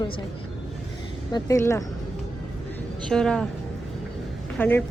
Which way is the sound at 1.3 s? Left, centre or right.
Centre.